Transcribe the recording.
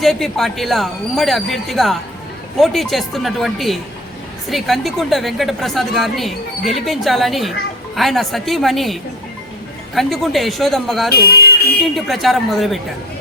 BJP పార్టీల ఉమ్మడి అభ్యర్థిగా పోటీ చేస్తున్నటువంటి శ్రీ కందికుంట వెంకటప్రసాద్ గారిని గెలిపించాలని ఆయన సతీమణి కందికుంట యశోదమ్మ గారు ఇంటింటి ప్రచారం మొదలుపెట్టారు.